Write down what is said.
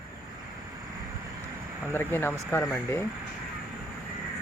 అందరికీ నమస్కారం అండి.